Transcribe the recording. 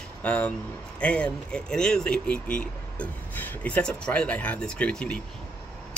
And it is a sense of pride that I have this creativity.